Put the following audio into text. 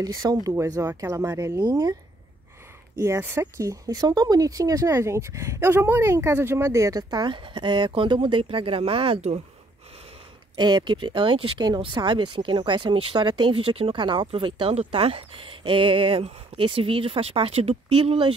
Eles são duas, ó, aquela amarelinha e essa aqui. E são tão bonitinhas, né, gente? Eu já morei em casa de madeira, tá? Quando eu mudei pra Gramado, porque antes, quem não sabe, assim, quem não conhece a minha história, tem vídeo aqui no canal, aproveitando, tá? Esse vídeo faz parte do Pílulas.